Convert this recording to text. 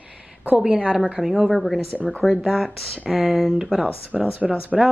Colby and Adam are coming over. We're gonna sit and record that. And what else? What else? What else? What else?